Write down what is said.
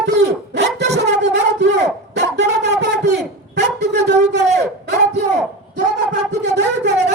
রাজ্যসভাতে ভারতীয় জনতা পার্টির প্রার্থীকে জয়ী করে, ভারতীয় জনতা প্রার্থীকে জয়ী করে।